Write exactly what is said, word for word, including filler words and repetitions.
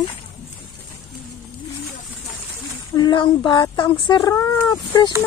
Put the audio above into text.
Wala, ang bata. Ang sarap. Fresh na.